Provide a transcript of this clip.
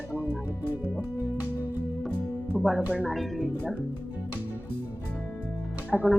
এখন নাড়িয়ে চিড়িয়ে দেবো, খুব ভালো করে নাড়িয়ে চিড়িয়ে দিলাম। এখন।